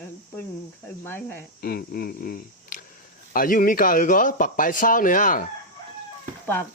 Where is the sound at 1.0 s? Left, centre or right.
Centre.